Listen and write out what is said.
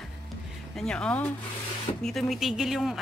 Ano, oh. Hindi tumitigil yung